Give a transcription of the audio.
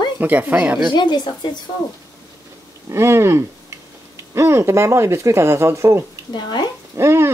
Moi qui ai faim en plus. Je viens de les sortir du four. C'est bien bon les biscuits quand ça sort du four. Ben ouais.